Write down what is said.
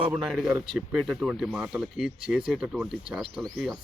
నాయుడు గారు చెప్పేటటువంటి మాటలకి చేసేటటువంటి చేష్టలకి.